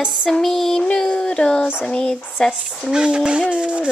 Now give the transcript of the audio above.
Sesame noodles, I made sesame noodles.